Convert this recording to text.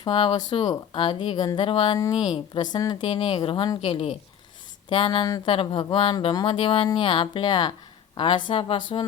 विश्वावसू आदी गंधर्वांनी प्रसन्नतेने ग्रहण केले. त्यानंतर भगवान ब्रह्मदेवांनी आपल्या आळसापासून.